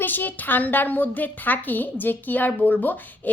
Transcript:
বেশি ঠান্ডার মধ্যে থাকি যে কি আর বলবো।